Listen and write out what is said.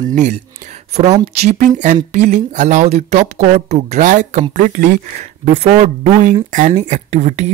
Nail from chipping and peeling. Allow the topcoat to dry completely before doing any activity.